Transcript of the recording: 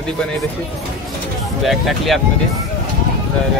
पण आहे तशी. बॅग टाकली आतमध्ये. तर.